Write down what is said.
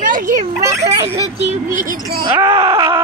Broke your brother into two pieces. Ah!